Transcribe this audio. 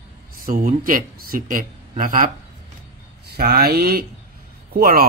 0711 นะครับ ใช้ ขั้วหล่อ